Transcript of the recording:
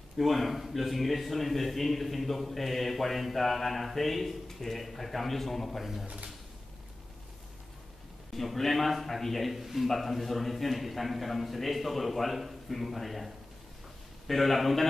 Y bueno, los ingresos son entre 100 y 340 Ghana cedis, que al cambio son unos 40 euros. Muchísimos problemas, aquí ya hay bastantes organizaciones que están encargándose de esto, con lo cual fuimos para allá. Pero la pregunta